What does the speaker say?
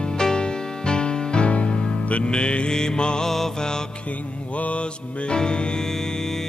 The name of our King was Mary.